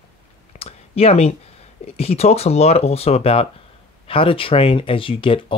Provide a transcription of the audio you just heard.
Yeah, I mean, he talks a lot also about how to train as you get